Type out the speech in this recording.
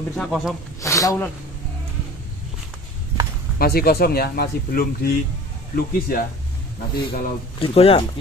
Pemirsa kosong, kasih tahu Lol. Masih kosong ya, masih belum dilukis ya. Nanti kalau Dikoyak.